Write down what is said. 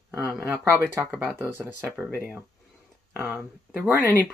And I'll probably talk about those in a separate video. There weren't any